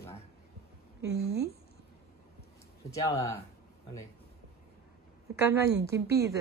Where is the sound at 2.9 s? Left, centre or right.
Centre.